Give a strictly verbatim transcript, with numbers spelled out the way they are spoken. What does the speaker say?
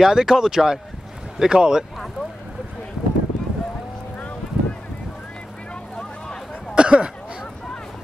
Yeah, they call the try. They call it.